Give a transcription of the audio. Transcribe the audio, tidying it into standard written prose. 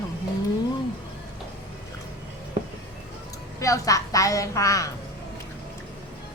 เปรี้ยวสะใจเลยค่ะ